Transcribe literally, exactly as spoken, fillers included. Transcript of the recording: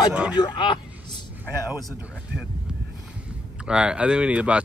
Dude, your eyes. Yeah, that was a direct hit. All right, I think we need about.